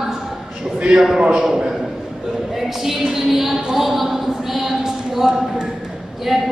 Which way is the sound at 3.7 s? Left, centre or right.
Centre.